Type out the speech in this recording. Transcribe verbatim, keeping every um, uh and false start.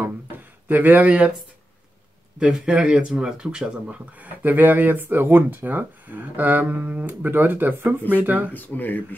Der wäre jetzt, der wäre jetzt, wenn wir das Klugscheißer machen, der wäre jetzt äh, rund, ja. Mhm. Ähm, bedeutet der fünf Meter. Das Ist unerheblich.